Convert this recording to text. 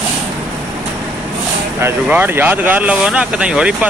اے جگاڑ یاد کر لوو نا، کدیں ہوری۔